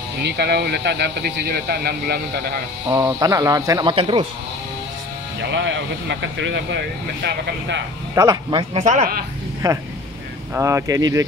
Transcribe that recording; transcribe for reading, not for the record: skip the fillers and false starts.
Ini kalau letak dalam peti sejuk, letak 6 bulan pun tak ada hal. Oh, tak nak lah. Saya nak makan terus. Yalah, apa makan terus apa? Mentah, makan mentah. Tak lah, masalah. Okey, ni dia.